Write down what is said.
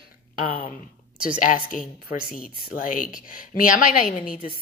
Just asking for seats. Like, I mean, I might not even need to.